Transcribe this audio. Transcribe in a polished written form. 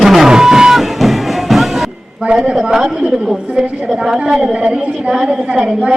వరద బాధితులకు సురక్షిత ప్రాంతాలకు తరలించి ప్రాణ.